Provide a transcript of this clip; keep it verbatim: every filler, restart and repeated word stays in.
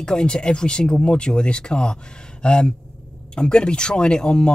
Got into every single module of this car. Um, I'm gonna be trying it on my